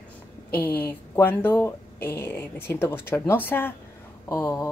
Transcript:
Cuando me siento bochornosa o